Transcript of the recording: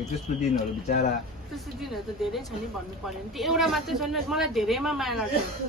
त्यस्तो दिनहरू बिचरा। त्यस्तो दिनहरू त धेरै छ नि भन्नु पऱ्यो भने, त्यो एउटा मात्रै छैन, मलाई धेरैमा माया लाग्छ।